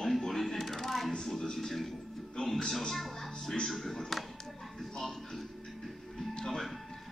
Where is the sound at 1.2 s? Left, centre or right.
Centre.